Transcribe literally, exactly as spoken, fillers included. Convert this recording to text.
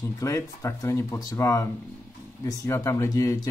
Klid, tak to není potřeba vysílat tam lidi.